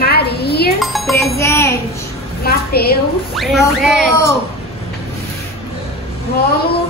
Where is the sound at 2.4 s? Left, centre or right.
Left.